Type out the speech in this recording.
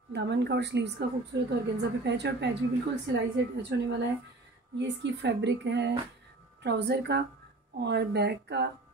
दामन का और स्लीव्स का खूबसूरत ऑर्गेन्जा पे पैच, और पैच भी बिल्कुल सिलाई से अटैच होने वाला है। ये इसकी फैब्रिक है ट्राउज़र का और बैक का।